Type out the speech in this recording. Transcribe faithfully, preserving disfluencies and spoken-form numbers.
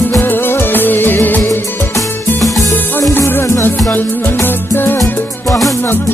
අඳුර නසන්නට පහනක්.